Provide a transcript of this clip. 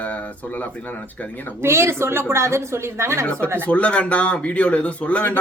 சொல்லல அப்படின்லாம் நினைச்சுக்காதீங்க. நான் பேரு சொல்லக்கூடாதுன்னு சொல்லியிருந்தாங்க, நாங்க எங்களை பத்தி சொல்ல வேண்டாம், வீடியோல எதுவும் சொல்ல வேண்டாம்.